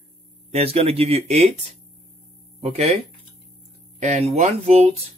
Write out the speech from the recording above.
That's going to give you 8, okay? And 1 volt.